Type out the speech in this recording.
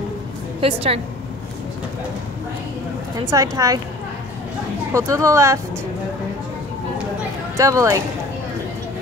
His turn. Inside tie. Pull to the left. Double leg.